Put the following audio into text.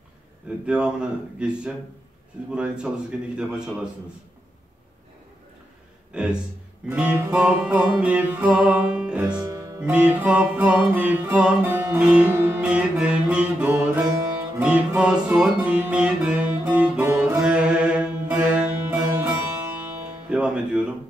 Evet, devamına geçeceğim. Siz burayı çalışırken iki defa çalarsınız. Es, mi, fa, fa, mi, fa, es, mi, fa, fa, mi, fa, mi, mi, mi, re, mi, do, re, mi, fa, sol, mi, mi, re, mi, do, re, re, re. Devam ediyorum.